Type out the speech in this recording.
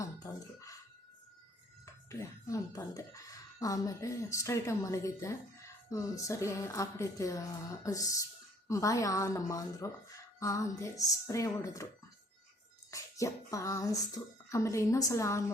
ಅಂತಂದರು. ಡಾಕ್ಟ್ರೇ ಅಂತಂದೆ. ಆಮೇಲೆ ಸ್ಟ್ರೈಟಾಗಿ ಮಲಗಿದ್ದೆ. ಸರಿ, ಆ ಕಡೆ ಬಾಯಿ ಆನಮ್ಮ ಅಂದರು. ಆ ಅಂದೆ. ಸ್ಪ್ರೇ ಹೊಡೆದ್ರು. ಯಪ್ಪ ಅನಿಸ್ತು. ಆಮೇಲೆ ಇನ್ನೊಂದು ಸಲ.